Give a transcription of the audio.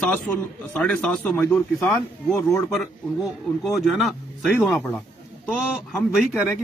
700 750 मजदूर किसान वो रोड पर उनको जो है ना शहीद होना पड़ा। तो हम वही कह रहे हैं कि।